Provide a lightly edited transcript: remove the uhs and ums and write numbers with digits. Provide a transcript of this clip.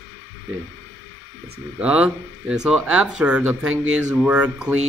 예, 됐습니까? 그래서 after the penguins were cleaned.